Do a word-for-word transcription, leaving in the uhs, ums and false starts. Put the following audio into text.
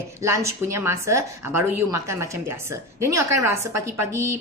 Lunch punya masa, ah, baru you makan macam biasa. Then you akan rasa pagi-pagi.